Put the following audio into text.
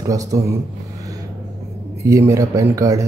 श्रीवास्तव हूँ। ये मेरा पैन कार्ड है।